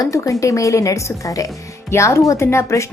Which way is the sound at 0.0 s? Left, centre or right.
Left.